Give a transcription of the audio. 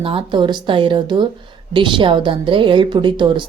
ನಾ ತೋರಿಸ್ತಾ ಇರೋದು ಡಿಶ್ ಯಾವುದಂದರೆ ಎಳ್ಪುಡಿ ತೋರಿಸ್ತಾ.